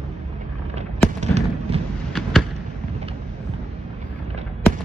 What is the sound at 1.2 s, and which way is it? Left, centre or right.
Fireworks, right.